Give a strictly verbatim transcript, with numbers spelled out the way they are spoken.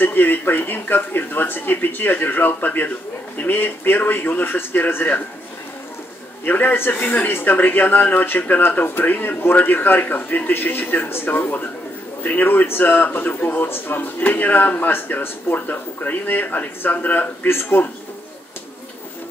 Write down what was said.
Девять поединков и в двадцати пяти одержал победу. Имеет первый юношеский разряд. Является финалистом регионального чемпионата Украины в городе Харьков две тысячи четырнадцатого года. Тренируется под руководством тренера, мастера спорта Украины Александра Пискун.